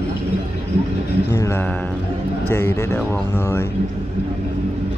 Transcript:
Như là chì để đeo vào người.